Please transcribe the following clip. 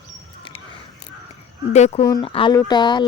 দেখুন আলুটা।